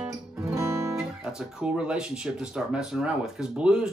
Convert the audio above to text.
That's a cool relationship to start messing around with, because blues